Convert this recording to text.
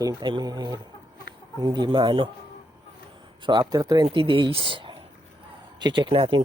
Yung time eh, hindi maano. So after 20 days, check natin.